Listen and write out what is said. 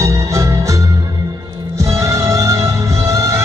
(no speech)